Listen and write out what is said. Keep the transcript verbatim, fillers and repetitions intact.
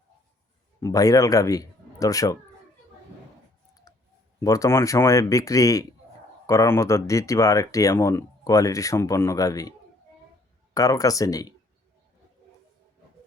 Viral গাভী। দর্শক, বর্তমান সময়ে বিক্রি করার মতো দ্বিতীয় আরেকটি এমন কোয়ালিটি সম্পন্ন গাভী কারো কাছে নেই।